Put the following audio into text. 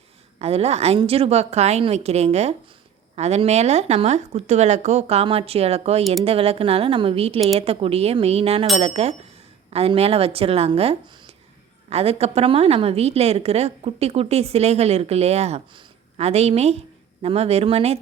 அதில் 5 ரூபாய் காயின் வைக்கிறேங்க. அதன் மேலே நம்ம குத்து விளக்கோ காமாட்சி விளக்கோ எந்த விளக்குனாலும் நம்ம வீட்டில் ஏற்றக்கூடிய மெயினான விளக்கை அதன் மேலே வச்சிடலாங்க. அதுக்கப்புறமா நம்ம வீட்டில் இருக்கிற குட்டி குட்டி சிலைகள் இருக்கு இல்லையா, அதையுமே நம்ம வெறுமனே.